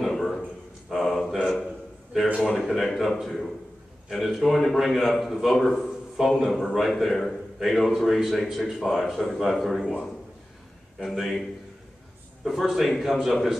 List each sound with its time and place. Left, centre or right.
0.0 s a sound: centre
0.8 s a man's voice: centre
2.5 s a man's voice: centre
11.1 s a man's voice: centre
12.4 s a man's voice: centre